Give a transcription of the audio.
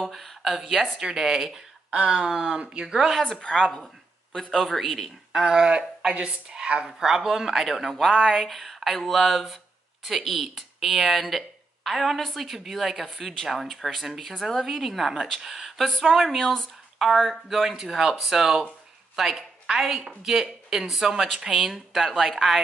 Of yesterday, your girl has a problem with overeating. I just have a problem. I don't know why. I love to eat, and I honestly could be like a food challenge person because I love eating that much. But smaller meals are going to help. So like I get in so much pain that like I